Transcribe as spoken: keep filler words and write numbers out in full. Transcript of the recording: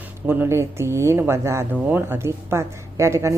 गुणुले तीन वजा दोन अधिक पाच. या ठिकाणी.